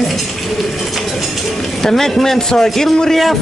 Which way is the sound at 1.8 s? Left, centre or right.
Centre.